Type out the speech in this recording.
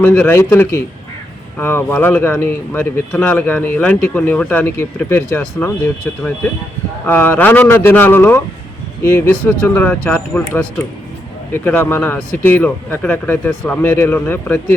మంది రైతులకి వలలు కానీ మరి విత్తనాలు కానీ ఇలాంటి కొన్ని ఇవ్వటానికి ప్రిపేర్ చేస్తున్నాం. దేవుడి చిత్తమైతే రానున్న దినాలలో ఈ విశ్వసుందర చారిటబుల్ ట్రస్ట్ ఇక్కడ మన సిటీలో ఎక్కడెక్కడైతే స్లమ్ ఏరియాలు ఉన్నాయో ప్రతి